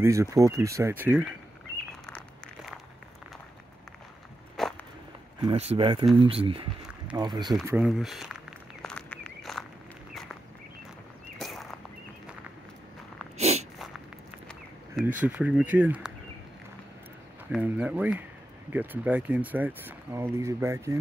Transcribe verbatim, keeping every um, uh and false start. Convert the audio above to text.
These are pull-through sites here. And that's the bathrooms and office in front of us. And this is pretty much it. Down that way, you got some back end sites. All these are back end.